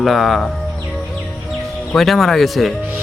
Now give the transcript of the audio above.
কয়টা মারা গেছে?